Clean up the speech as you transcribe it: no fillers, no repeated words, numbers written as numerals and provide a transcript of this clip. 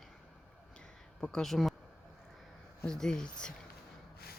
Покажу. Ось дивіться.